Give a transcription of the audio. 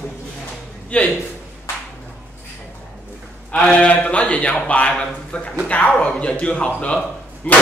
Gì? À, tao nói về nhà học bài mà tao cảnh cáo rồi, bây giờ chưa học nữa.